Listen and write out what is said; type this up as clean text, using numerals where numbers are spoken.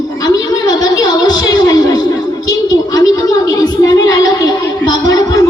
আমি আমার বাবাকে অবশ্যই ভালোবাসি, কিন্তু আমি তোমাকে ইসলামের আলোকে বাবার উপর।